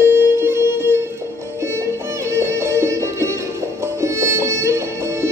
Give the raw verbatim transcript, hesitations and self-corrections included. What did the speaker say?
(no speech)